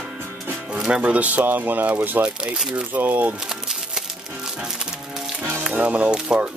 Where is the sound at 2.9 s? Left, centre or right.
Right.